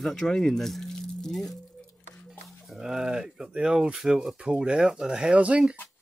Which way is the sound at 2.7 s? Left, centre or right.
Centre.